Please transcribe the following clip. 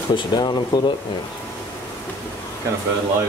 Push it down and pull it up. Yeah. Kind of bad light.